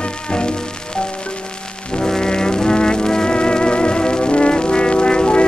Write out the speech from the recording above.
(no speech)